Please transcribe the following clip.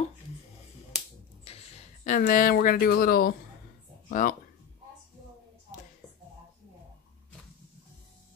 And then we're going to do a little, well,